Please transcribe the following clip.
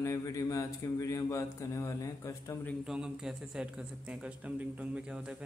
नए वीडियो में। आज के वीडियो में बात करने वाले हैं कस्टम रिंगटोन हम कैसे सेट कर सकते हैं। कस्टम रिंगटोन में क्या होता है।